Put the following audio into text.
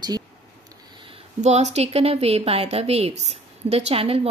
Was taken away by the waves. The channel.